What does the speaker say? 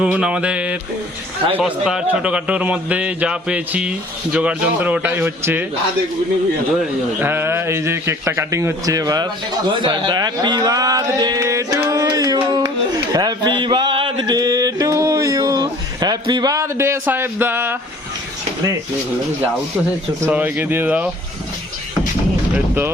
দেখুন, আমাদের সস্তার ছোটখাটোর মধ্যে যা পেয়েছি জোগাড় যন্ত্র, ওটাই হচ্ছে। হ্যাঁ, এই যে কেকটা কাটিং হচ্ছে এবার। Happy birthday to you, happy birthday to you, happy birthday সাহেবদা। যাও তো সে ছোট। সবাইকে দিয়ে দাও। এই তো।